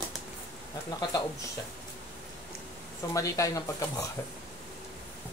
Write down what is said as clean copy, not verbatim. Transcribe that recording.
At nakataob siya. So, mali tayo ng pagkabukas.